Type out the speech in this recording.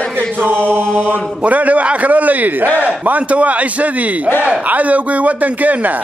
Wareedhe, waxaa kaloo la yidhi maanta waa cishadii cadowgii waddankeenna.